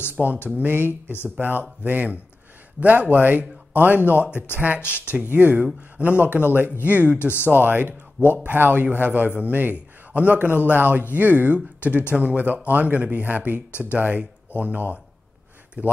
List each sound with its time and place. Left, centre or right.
0.1 s a man's voice: right
1.8 s a man's voice: right
5.2 s a man's voice: right
6.0 s a man's voice: right
7.2 s speech: left
7.4 s a man's voice: right
13.7 s speech: left
13.9 s a man's voice: right